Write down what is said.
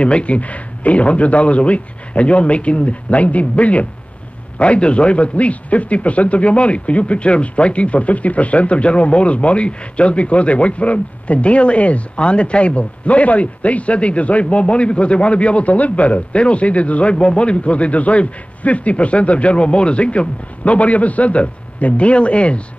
Making $800 a week, and you're making 90 billion. I deserve at least 50% of your money. Could you picture them striking for 50% of General Motors' money just because they work for them? The deal is on the table. Nobody. They said they deserve more money because they want to be able to live better. They don't say they deserve more money because they deserve 50% of General Motors' income. Nobody ever said that. The deal is.